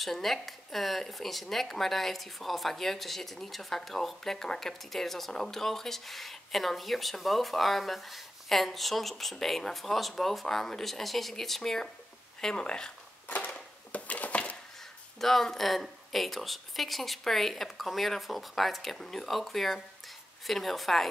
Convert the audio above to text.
Zijn nek, of in zijn nek, maar daar heeft hij vooral vaak jeuk. Er zitten niet zo vaak droge plekken, maar ik heb het idee dat dat dan ook droog is. En dan hier op zijn bovenarmen en soms op zijn been, maar vooral zijn bovenarmen. Dus, en sinds ik dit smeer, helemaal weg. Dan een Etos Fixing Spray. Heb ik al meerdere van opgemaakt. Ik heb hem nu ook weer. Ik vind hem heel fijn.